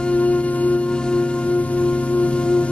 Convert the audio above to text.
(no speech)